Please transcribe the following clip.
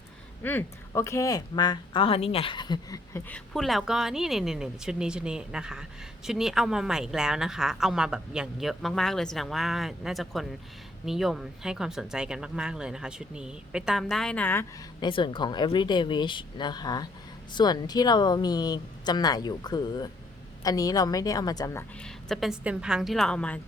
โอเค มาอ๋อนี่ไง พูดแล้วก็นี่นี่นี่ชุดนี้ชุดนี้นะคะ ชุดนี้เอามาใหม่อีกแล้วนะคะ เอามาแบบอย่างเยอะมากๆเลยแสดงว่าน่าจะคนนิยมให้ความสนใจกันมากๆเลยนะคะ ชุดนี้ไปตามได้นะ ในส่วนของ Everyday Wish นะคะ ส่วนที่เรามีจำหน่ายอยู่คือ อันนี้เราไม่ได้เอามาจำหน่าย จะเป็น Steampunk ที่เราเอามา